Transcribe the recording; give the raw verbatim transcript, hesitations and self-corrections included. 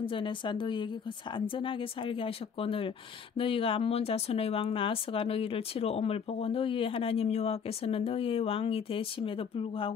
전에서 너희에게 그 안전하게 살게 하셨거늘 너희가 암몬 자손의 왕 나하스가 너희를 치러 옴을 보고 너희의 하나님 여호와께서는 너희의 왕이 되심에도 불구하고.